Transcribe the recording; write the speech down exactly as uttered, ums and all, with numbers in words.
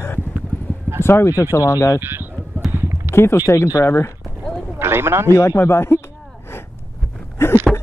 Sorry we took so long, guys. Keith was taking forever. Blame it on me. You like my bike? Yeah.